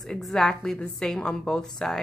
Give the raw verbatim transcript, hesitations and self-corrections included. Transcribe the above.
Exactly the same on both sides.